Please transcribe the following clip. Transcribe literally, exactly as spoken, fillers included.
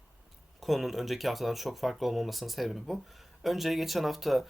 Konunun önceki haftadan çok farklı olmamasının sebebi bu. Önce geçen hafta